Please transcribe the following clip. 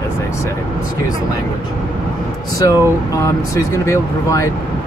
as they say. Excuse the language. So he's going to be able to provide